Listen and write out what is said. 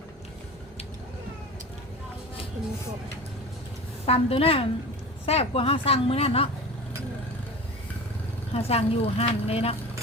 กินกบ ตำตัวนั้นแซ่บกว่าเฮาสั่งมื้อนั้นเนาะ เฮาสั่งอยู่ห้านเลยเนาะ